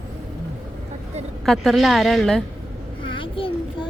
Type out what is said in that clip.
ഖത്തറിൽ ആരാ ഉള്ളത്?